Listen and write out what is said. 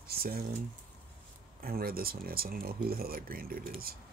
7. I haven't read this one yet, so I don't know who the hell that green dude is.